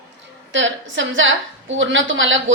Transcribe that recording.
तर समजा पूर्ण तुम्हाला.